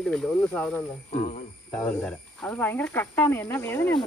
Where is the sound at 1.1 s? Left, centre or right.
Left.